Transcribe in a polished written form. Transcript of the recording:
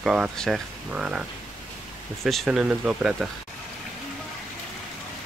Ik al had gezegd, maar de vissen vinden het wel prettig.